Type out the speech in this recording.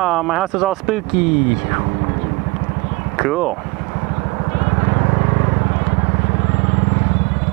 My house is all spooky. Cool.